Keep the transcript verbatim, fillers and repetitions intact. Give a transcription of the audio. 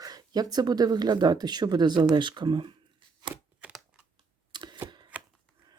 Як це буде виглядати? Що буде з Олешками?